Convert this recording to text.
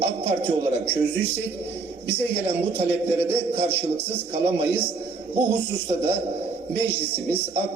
AK Parti olarak çözdüysek bize gelen bu taleplere de karşılıksız kalamayız. Bu hususta da meclisimiz AK